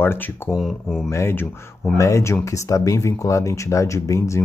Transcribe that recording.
Forte com o médium que está bem vinculado à entidade bem desenvolvido.